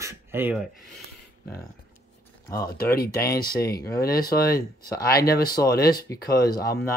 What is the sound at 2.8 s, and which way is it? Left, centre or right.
Speech, left.